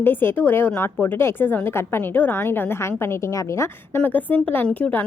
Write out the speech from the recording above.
ரெண்டையும் சேர்த்து ஒரே ஒரு நாட் போட்டுட்டு எக்ஸஸை வந்து கட் பண்ணிவிட்டு ஒரு ஆணியில் வந்து ஹேங் பண்ணிட்டீங்க அப்படின்னா நமக்கு சிம்பிள் அண்ட் க்யூட்டான.